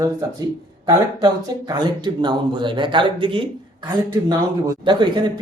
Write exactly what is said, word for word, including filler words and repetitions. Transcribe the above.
চাচ্ছি, কালেক্টটা হচ্ছে collective noun বোঝায়। ভাই, কালেক্ট দেখি, কালেকটিভ নাউন কি বোঝায়? দেখো এখানে।